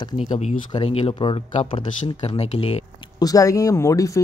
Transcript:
तकनीक अब यूज़ करेंगे लोग प्रोडक्ट का प्रदर्शन करने के लिए। उसके बाद देखेंगे।